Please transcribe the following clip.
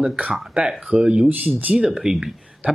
的卡带和游戏机的配比，它。